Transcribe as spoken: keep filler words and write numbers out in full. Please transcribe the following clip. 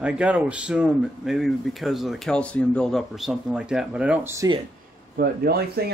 I gotta assume maybe because of the calcium buildup or something like that, but I don't see it. But the only thing